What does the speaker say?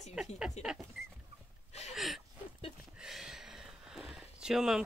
Че, мам,